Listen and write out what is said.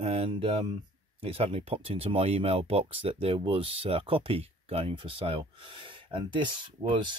And it suddenly popped into my email box that there was a copy going for sale. And this was